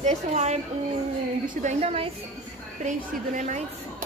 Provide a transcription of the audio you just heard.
Deixa um vestido ainda mais preenchido, né? Mais...